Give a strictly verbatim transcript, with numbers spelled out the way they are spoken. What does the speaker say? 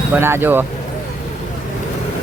પણ આ જો.